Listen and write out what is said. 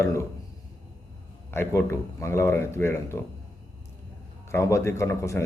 High court మంగళవారం ఎత్తివేయడంతో క్రమబద్ధీకరణ కోసం.